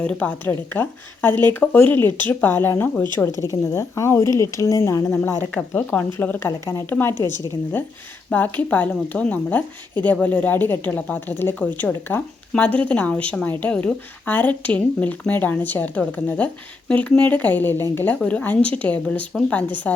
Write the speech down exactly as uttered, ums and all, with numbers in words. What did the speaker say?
ഒരു പാത്രം എടുക്കുക. അതിലേക്ക് ഒരു ലിറ്റർ പാലാണ് ഒഴിച്ചു കൊടുത്തിരിക്കുന്നത്. ആ ഒരു ലിറ്ററിൽ നിന്നാണ് നമ്മൾ അര കപ്പ് കോൺഫ്ലവർ കലക്കാനായിട്ട് മാറ്റി വെച്ചിരിക്കുന്നത്. ബാക്കി പാൽ മൊത്തവും നമ്മൾ ഇതേപോലെ ഒരു അടി കട്ടിയുള്ള പാത്രത്തിലേക്ക് ഒഴിച്ചു കൊടുക്കുക. മധുരത്തിനാവശ്യമായിട്ട് ഒരു അര ടിൻ മിൽക്ക് മെയ്ഡാണ് ചേർത്ത് കൊടുക്കുന്നത്. മിൽക്ക് മെയ്ഡ് കയ്യിലില്ലെങ്കിൽ ഒരു അഞ്ച് ടേബിൾ സ്പൂൺ പഞ്ചസാര.